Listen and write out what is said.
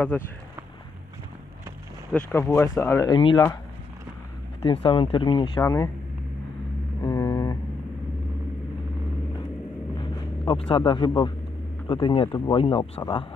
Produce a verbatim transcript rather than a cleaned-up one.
Pokazać też K W S, ale Emila w tym samym terminie siany. Yy. Obsada chyba tutaj nie, to była inna obsada.